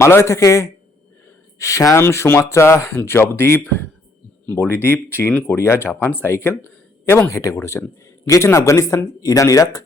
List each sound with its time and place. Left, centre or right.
0.0 s speech: left; by 5.5 s centre
5.5 s speech: left